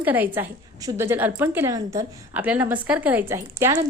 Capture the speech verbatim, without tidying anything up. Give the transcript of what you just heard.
करायचं आहे. शुद्ध जल अर्पण केल्यानंतर आपल्याला नमस्कार करायचा आहे. त्यानंतर.